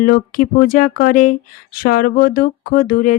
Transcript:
লক্ষ্মী পূজা করে সর্বদুঃখ দূরে।